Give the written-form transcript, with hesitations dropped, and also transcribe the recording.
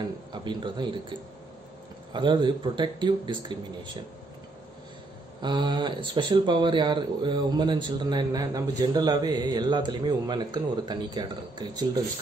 அப்படின்றதும் இருக்குது. அதாவது protective discrimination. Special power யார்? உமன் அண்ட் சில்ட்ரன்னா என்ன? நம்ம ஜென்ரலாகவே எல்லாத்துலேயுமே உமனுக்குன்னு ஒரு தனி கேடர் இருக்குது, சில்ட்ரன்ஸ்க்கு.